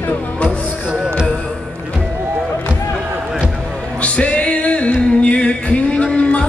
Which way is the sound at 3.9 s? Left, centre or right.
Left.